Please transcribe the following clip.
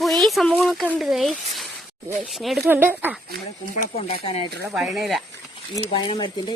ഈ സംഭവങ്ങളൊക്കെ ഉണ്ട് ഗൈസ്. ഗൈസിനെ എടുക്കുന്നുണ്ട്. നമ്മുടെ കുമ്പളപ്പം ഉണ്ടാക്കാനായിട്ടുള്ള വയണയില, ഈ വയണമരത്തിന്റെ.